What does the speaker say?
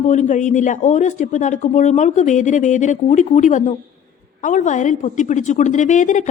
പോലും കഴിയുന്നില്ല. ഓരോ സ്റ്റെപ്പ് നടക്കുമ്പോഴും അവൾക്ക് വേദന വേദന കൂടി കൂടി വന്നു. അവൾ വയറിൽ പൊത്തിപ്പിടിച്ചു കൊണ്ടതിന് വേദന.